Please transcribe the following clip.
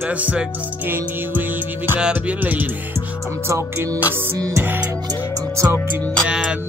That sex game, you ain't even gotta be a lady. I'm talking this and that. I'm talking yeah.